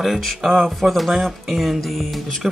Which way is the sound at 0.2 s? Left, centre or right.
Centre.